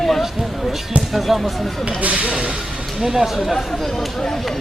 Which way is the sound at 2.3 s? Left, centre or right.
Right.